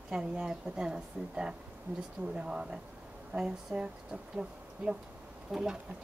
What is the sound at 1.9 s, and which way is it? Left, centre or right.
Speech, right.